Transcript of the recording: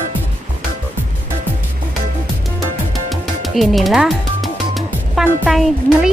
Inilah Pantai.